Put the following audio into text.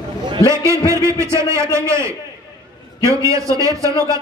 लेकिन फिर भी पीछे नहीं हटेंगे, क्योंकि ये सुदीप सोनू का।